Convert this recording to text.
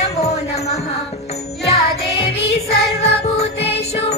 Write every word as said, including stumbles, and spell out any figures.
नमो नमः. या देवी सर्वभूतेषु.